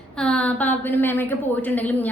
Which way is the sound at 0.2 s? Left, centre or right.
Centre.